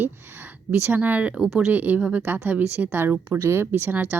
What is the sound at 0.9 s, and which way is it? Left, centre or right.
Speech, centre.